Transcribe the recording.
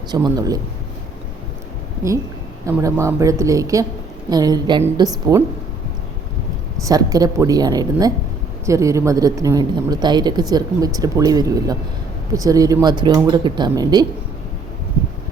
ചുമന്നുള്ളി. ഇനി നമ്മുടെ മാമ്പഴത്തിലേക്ക് ഞാൻ 2 സ്പൂൺ ശർക്കര പൊടിയാണ് ഇടുന്നത്. ചെറിയൊരു മധുരത്തിന് വേണ്ടി. നമ്മൾ തൈരൊക്കെ ചേർക്കുമ്പോൾ ഇച്ചിരി പുളി വരുമല്ലോ, അപ്പോൾ ചെറിയൊരു മധുരവും കൂടെ കിട്ടാൻ വേണ്ടി.